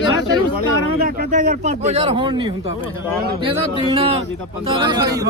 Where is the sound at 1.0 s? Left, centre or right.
Right.